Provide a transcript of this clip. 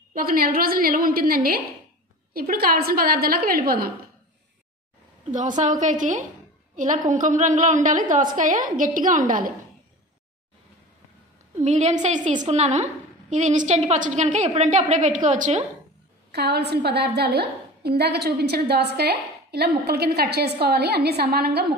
ఒక నెల రోజులు నిల్వ ఉంటుందండి. ఇప్పుడు కావాల్సిన పదార్థాలకు వెళ్ళిపోదాం. దోస ఆవకాయకి ఇలా కుంకుమ రంగులో ఉండాలి, దోసకాయ గట్టిగా ఉండాలి. మీడియం సైజ్ తీసుకున్నాను. ఇది ఇన్స్టెంట్ పచ్చడి కనుక ఎప్పుడంటే అప్పుడే పెట్టుకోవచ్చు. కావాల్సిన పదార్థాలు ఇందాక చూపించిన దోసకాయ ఇలా ముక్కల కింద కట్ చేసుకోవాలి. అన్నీ సమానంగా.